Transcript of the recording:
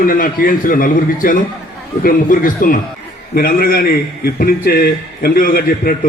నిన్న టీఎన్సీలో నలుగురికి ఇచ్చాను, ఇక్కడ ముగ్గురికి ఇస్తున్నా. మీరందరూ కానీ ఇప్పటి నుంచే ఎండిఓ గారు చెప్పినట్టు.